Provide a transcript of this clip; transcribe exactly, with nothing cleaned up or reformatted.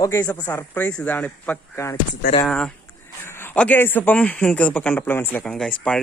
Okay, അപ്പോൾ surprise ഇതാണ്, ഇപ്പം കാണിച്ചു തരാം. ഓക്കെ ഗൈസ്, അപ്പം നിങ്ങൾക്ക് ഇതിപ്പോൾ കണ്ടപ്പോൾ മനസ്സിലാക്കാം ഗൈസ്, പഴയ.